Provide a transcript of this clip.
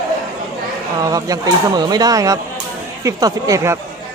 เอาครับยังตีเสมอไม่ได้ครับ10-11ครับ